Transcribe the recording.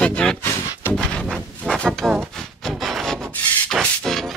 Lovable, and I am disgusting.